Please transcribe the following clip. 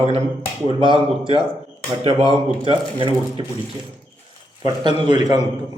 അങ്ങനെ ഒരു ഭാഗം കുത്തുക, മറ്റേ ഭാഗം കുത്തുക, ഇങ്ങനെ ഉരുട്ടി പിടിക്കുക. പെട്ടെന്ന് തൊലിക്കാൻ കിട്ടും.